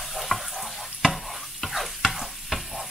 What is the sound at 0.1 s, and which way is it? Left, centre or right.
Stir, centre.